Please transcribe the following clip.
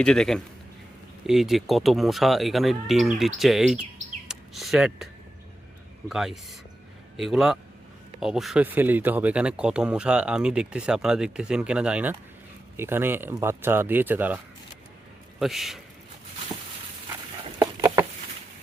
এই যে দেখেন, এই যে কত মশা এখানে ডিম দিচ্ছে। এই সেট গাইস, এগুলা অবশ্যই ফেলে দিতে হবে। এখানে কত মশা আমি দেখতেছি, আপনারা দেখতেছেন কিনা জানি না। এখানে বাচ্চা দিয়েছে তারা। ওইস।